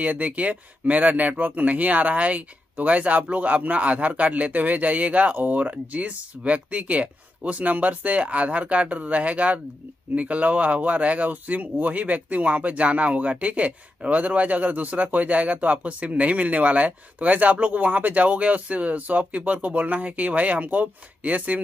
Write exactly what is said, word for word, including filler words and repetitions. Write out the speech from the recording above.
ये देखिए मेरा नेटवर्क नहीं आ रहा है। तो गाइस आप लोग अपना आधार कार्ड लेते हुए जाइएगा और जिस व्यक्ति के उस नंबर से आधार कार्ड रहेगा निकला हुआ हुआ रहेगा उस सिम, वही व्यक्ति वहाँ पे जाना होगा, ठीक है। अदरवाइज अगर दूसरा कोई जाएगा तो आपको सिम नहीं मिलने वाला है। तो गाइस आप लोग वहाँ पे जाओगे और शॉपकीपर को बोलना है कि भाई हमको ये सिम।